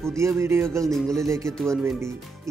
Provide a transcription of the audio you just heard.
പുതിയ വീഡിയോകൾ നിങ്ങളിലേക്ക് എത്തുവാൻ വേണ്ടി.